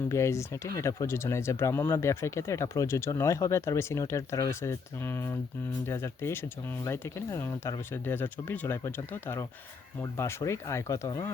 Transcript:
BIS এটা প্রযোজ্য নয়, যে ব্রাহ্মণ ব্যবসায়িক ক্ষেত্রে এটা প্রযোজ্য নয় হবে। তারপরে সিনিয়রের তার হচ্ছে 2023 জুলাই থেকে তার হচ্ছে 2024 জুলাই পর্যন্ত তারও মোট বাৎসরিক আয় কত।